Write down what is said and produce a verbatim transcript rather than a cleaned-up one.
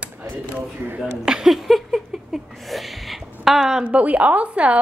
I didn't know if you were done. Um, but we also